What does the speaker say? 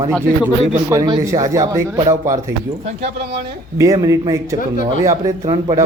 જે જોડે પણ ટ્રેનિંગ લેશે. આજે આપણે એક પડાવ પાર થઈ ગયો. સંખ્યા પ્રમાણે 2 મિનિટમાં એક ચક્કરનો. હવે આપણે ત્રણ પડાવ.